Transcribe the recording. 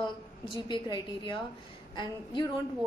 GPA criteria, and you don't